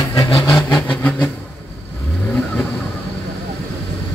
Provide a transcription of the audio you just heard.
(no speech)